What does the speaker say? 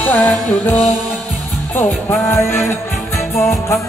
แฟนอยู่ดง พงไพ มองข้าง